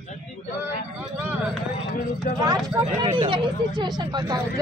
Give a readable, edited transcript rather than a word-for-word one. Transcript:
राजकोट में भी यही सिचुएशन होता है।